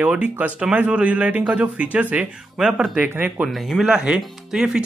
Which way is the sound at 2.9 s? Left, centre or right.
Right.